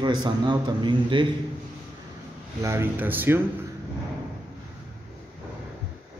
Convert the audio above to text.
Resanado también de la habitación.